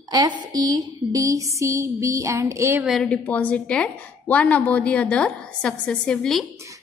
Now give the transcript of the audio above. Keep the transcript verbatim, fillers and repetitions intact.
F, E, D, C, B and A were deposited one above the other successively.